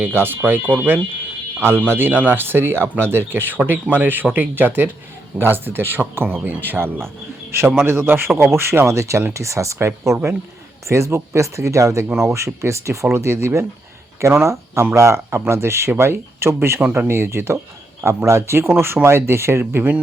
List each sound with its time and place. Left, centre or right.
0.0 s speech: right
1.6 s speech: right
16.8 s speech: right
17.1 s speech: right